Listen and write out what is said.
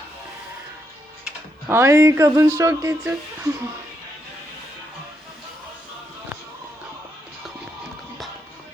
Ay kadın şok geçir.